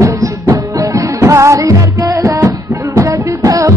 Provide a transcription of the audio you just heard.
شدوه خالي الكذا.